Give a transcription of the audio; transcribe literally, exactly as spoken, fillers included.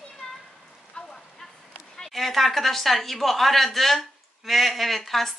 Evet arkadaşlar, İbo aradı ve evet hasta.